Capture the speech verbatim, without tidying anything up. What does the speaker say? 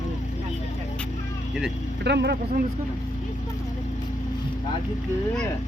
ఇది. ఇట్రా మరా ప్రసాదం తీసుకో. సాజిద్.